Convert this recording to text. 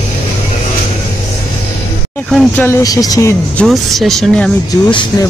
এখন চলে এসেছি জুস সেশনে, আমি জুস নেব।